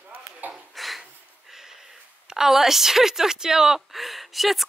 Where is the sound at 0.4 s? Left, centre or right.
Right.